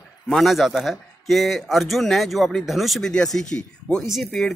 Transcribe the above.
माना जाता है कि अर्जुन ने जो अपनी धनुष विद्या सीखी वो इसी पेड़।